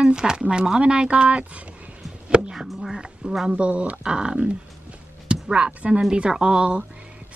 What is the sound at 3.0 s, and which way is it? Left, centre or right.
Speech, centre.